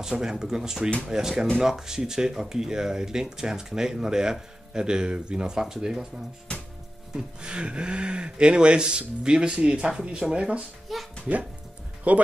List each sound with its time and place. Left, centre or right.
0.1 s speech: centre
7.2 s speech: right
10.9 s a child's voice: centre
12.1 s speech: right